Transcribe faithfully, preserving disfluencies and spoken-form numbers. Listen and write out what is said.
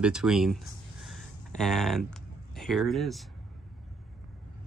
Between, and here it is.